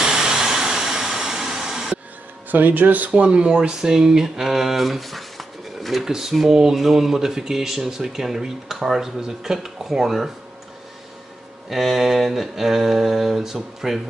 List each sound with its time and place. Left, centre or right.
0.0 s a sound: centre
2.5 s speech: right
3.1 s speech: right; by 10.3 s centre
11.7 s speech: centre